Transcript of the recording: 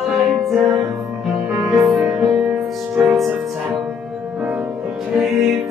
Down the streets of town, paved.